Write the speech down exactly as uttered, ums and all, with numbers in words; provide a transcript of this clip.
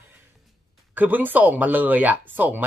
คือเพิ่งส่งมาเลยอะส่งมา